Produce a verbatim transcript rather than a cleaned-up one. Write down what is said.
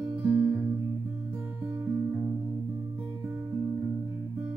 (no speech)